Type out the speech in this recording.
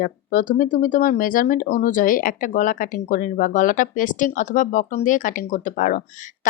প্রথমে তুমি তোমার মেজারমেন্ট অনুযায়ী একটা গলা কাটিং করে নিবা। গলাটা পেস্টিং অথবা বক্রম দিয়ে কাটিং করতে পারো।